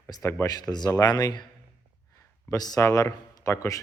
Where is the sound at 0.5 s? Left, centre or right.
Left.